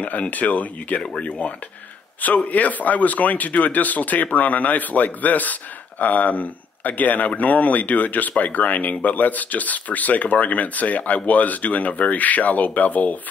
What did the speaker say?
Until you get it where you want. So if I was going to do a distal taper on a knife like this, again, I would normally do it just by grinding, but let's just for sake of argument say I was doing a very shallow bevel.